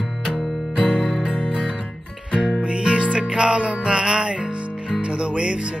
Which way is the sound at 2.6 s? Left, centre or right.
Right.